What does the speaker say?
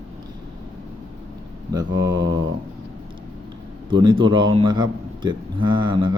แล้วก็ ตัวนี้ตัวรองนะครับ 75นะค